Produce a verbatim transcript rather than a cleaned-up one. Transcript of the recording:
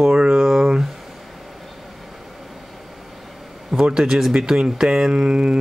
For uh, voltages between ten.